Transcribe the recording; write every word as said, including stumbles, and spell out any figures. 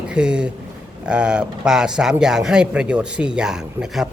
คือ เอ่อป่าสามอย่างให้ประโยชน์สี่อย่างนะครับ